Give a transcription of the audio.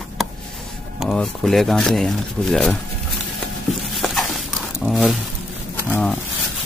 और खुलेगा कहाँ से, यहाँ से खुल जाएगा। और हाँ।